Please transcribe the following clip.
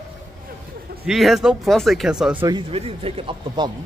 He has no prostate cancer, so he's ready to take it up the bum.